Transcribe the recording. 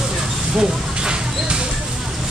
Go.